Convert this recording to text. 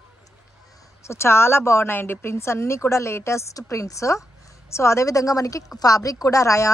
So చాలా బాగున్నాయండి prints అన్నీ కూడా latest prints. So అదేవిధంగా మనకి ఫ్యాబ్రిక్ కూడా రయాన్.